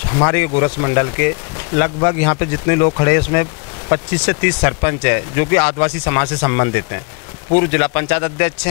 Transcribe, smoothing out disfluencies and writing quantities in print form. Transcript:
हमारे गोरस मंडल के लगभग यहाँ पे जितने लोग खड़े हैं उसमें 25 से 30 सरपंच है जो कि आदिवासी समाज से संबंधित हैं, पूर्व जिला पंचायत अध्यक्ष।